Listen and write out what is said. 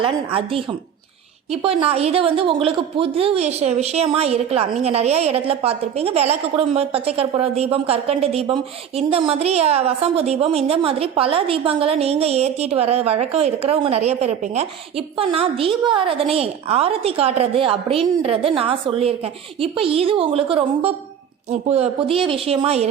பலன் அதிகம். இப்போ நான் இதை வந்து உங்களுக்கு புது விஷயமாக இருக்கலாம். நீங்கள் நிறையா இடத்துல பார்த்துருப்பீங்க. விளக்கு கூட பச்சை கற்பூர தீபம், கற்கண்டு தீபம், இந்த மாதிரி வசம்பு தீபம், இந்த மாதிரி பல தீபங்களை நீங்கள் ஏற்றிட்டு வர வழக்கம் இருக்கிறவங்க நிறைய பேர் இருப்பீங்க. இப்போ நான் தீபாராதனை ஆரத்தி காட்டுறது அப்படின்றது நான் சொல்லியிருக்கேன். இப்போ இது உங்களுக்கு ரொம்ப புதிய விஷயமா.